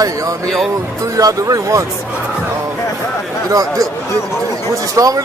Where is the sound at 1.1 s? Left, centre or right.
Right.